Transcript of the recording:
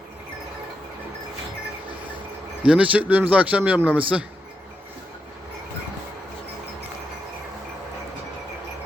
Yeni çiftliğimiz akşam yemlemesi.